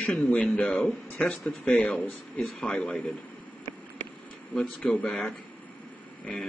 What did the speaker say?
Window, test that fails is highlighted. Let's go back and